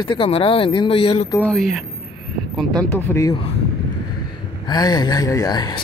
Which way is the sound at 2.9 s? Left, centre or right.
Centre.